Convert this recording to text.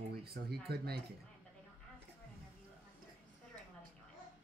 Weeks, so he could make it. But they don't ask for an interview unless they're considering letting you in.